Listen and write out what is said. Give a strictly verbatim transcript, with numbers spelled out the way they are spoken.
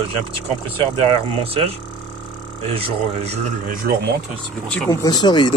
J'ai un petit compresseur derrière mon siège et je, je, je le remonte. Le petit compresseur, il